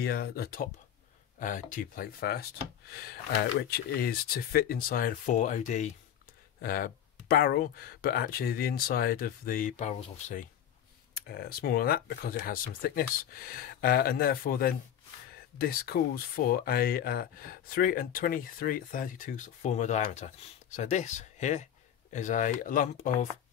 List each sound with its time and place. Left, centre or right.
0.0 s speech: left